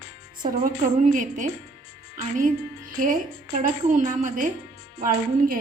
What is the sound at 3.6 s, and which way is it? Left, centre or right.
A woman's voice, right.